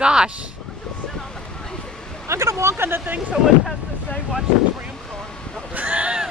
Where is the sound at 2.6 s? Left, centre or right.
Right.